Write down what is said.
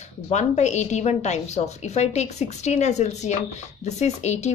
1 by 81 times of, if I take 16 as LCM, this is 81.